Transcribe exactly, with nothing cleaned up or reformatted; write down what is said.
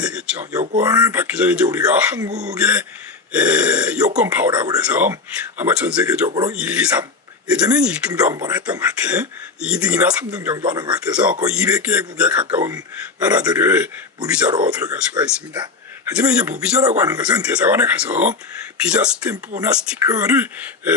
되겠죠. 여권을 받기 전에 이제 우리가 한국의 에, 여권 파워라고 그래서 아마 전 세계적으로 일, 이, 삼, 예전에는 일 등도 한번 했던 것 같아. 이 등이나 삼 등 정도 하는 것 같아서 거의 이백 개국에 가까운 나라들을 무비자로 들어갈 수가 있습니다. 하지만 이제 무비자라고 하는 것은 대사관에 가서 비자 스탬프나 스티커를